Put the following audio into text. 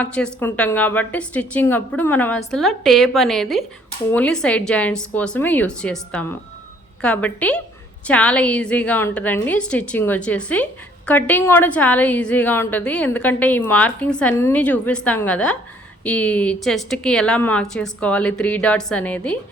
Mark చేసుకుంటాం కాబట్టి stitching అప్పుడు మనం అసలు టేప్ అనేది only side joints కోసమే యూస్ చేస్తాము. కాబట్టి చాలా ఈజీగా ఉంటుందండి స్టిచ్చింగ్ వచ్చేసి. కటింగ్ కూడా చాలా ఈజీగా ఉంటుంది, ఎందుకంటే ఈ మార్కింగ్స్ అన్నీ చూపిస్తాం కదా, ఈ చెస్ట్కి ఎలా మార్క్ చేసుకోవాలి 3 డాట్స్ అనేది.